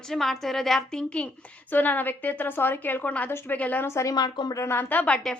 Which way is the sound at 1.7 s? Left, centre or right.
Left.